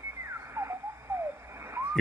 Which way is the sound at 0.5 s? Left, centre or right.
Right.